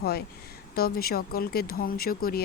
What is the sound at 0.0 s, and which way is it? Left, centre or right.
Speech, left.